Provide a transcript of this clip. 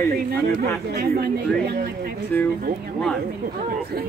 I'm gonna pass it to you in 3, 2, 1.